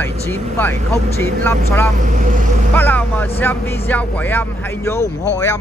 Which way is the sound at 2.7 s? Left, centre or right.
Centre.